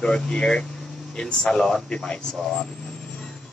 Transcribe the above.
Here in Salon de Maison.